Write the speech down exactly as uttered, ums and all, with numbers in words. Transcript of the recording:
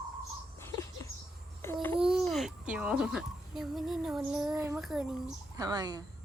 อุ้ย กี่โมงอะ ยังไม่ได้นอนเลยเมื่อคืนนี้ ทำไมอ่ะ?